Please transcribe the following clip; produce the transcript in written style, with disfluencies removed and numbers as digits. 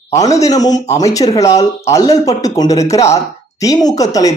அனுதினமும் அமைச்சர்களால் அல்லல் பட்டு கொண்டிருக்கிறார் திமுக தலைவர்.